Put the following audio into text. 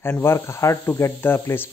and work hard to get the placement.